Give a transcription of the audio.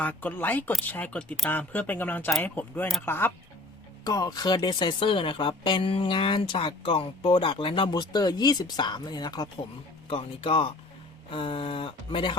ากกดไลค์ กดแชร์ กดติดตามเพื่อเป็นกำลังใจให้ผมด้วยนะครับ ก็เคิร์ดเดซเซอร์นะครับ เป็นงานจากกล่อง Product Random Booster 23นั่นเองนะครับผม กล่องนี้ก็ ไม่ได้เข้า